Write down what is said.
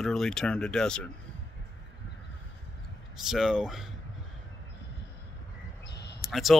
Literally turned to desert. So that's all.